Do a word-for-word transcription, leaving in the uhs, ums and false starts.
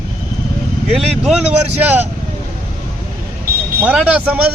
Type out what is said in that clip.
गेली दोन वर्ष मराठा समाज.